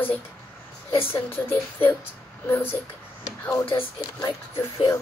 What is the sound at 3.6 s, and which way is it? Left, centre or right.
Speech, left.